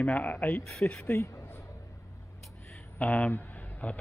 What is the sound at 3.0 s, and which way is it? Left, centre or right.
Speech, left.